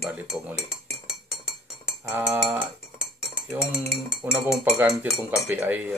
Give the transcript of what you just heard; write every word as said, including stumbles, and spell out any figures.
Bali po muli. Ah, yung una pong paggamit itong kape ay